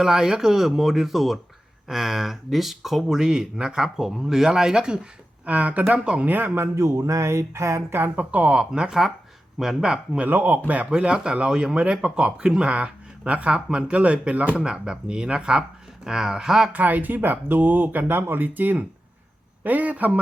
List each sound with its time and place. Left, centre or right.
0.0 s speech: centre
5.5 s speech: right
6.3 s a man's voice: right
6.6 s a sound: right
7.8 s speech: right; by 10.2 s centre
10.2 s speech: right; by 16.7 s centre
16.7 s speech: right